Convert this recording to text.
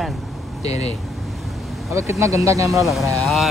तेरे। अबे कितना गंदा कैमरा लग रहा है यार।